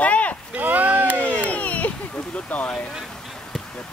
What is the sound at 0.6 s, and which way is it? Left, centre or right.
Speech, right.